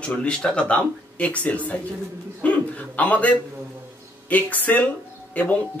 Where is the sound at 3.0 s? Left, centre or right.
Centre.